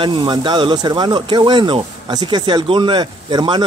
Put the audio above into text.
Han mandado los hermanos, qué bueno. Así que si algún hermano